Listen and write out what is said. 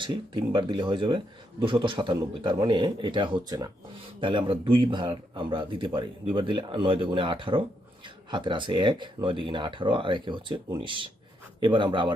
তিনবার দিলে হয়ে যাবে 297, তার মানে এটা হচ্ছে না। তাহলে আমরা দুইবার আমরা দিতে পারি। দুইবার দিলে 9 দুগুণে 18, হাতের আছে 1, 9 দ্বিগুণে 18 আর একে হচ্ছে 19। এবার আমরা আবার